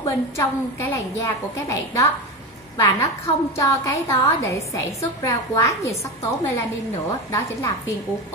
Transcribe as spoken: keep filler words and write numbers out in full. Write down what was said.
Bên trong cái làn da của các bạn đó, và nó không cho cái đó để sản xuất ra quá nhiều sắc tố melanin nữa. Đó chính là viên uống.